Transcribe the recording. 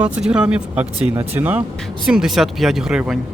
20 грамів, акційна ціна 75 гривень.